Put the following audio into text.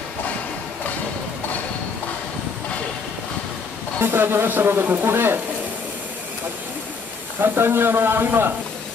いただきましたので、ここで簡単に今。